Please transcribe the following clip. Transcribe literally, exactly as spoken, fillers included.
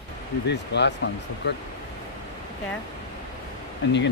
These glass ones look good. Yeah. And you can.